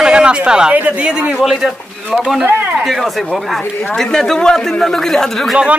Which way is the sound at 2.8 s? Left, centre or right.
Centre.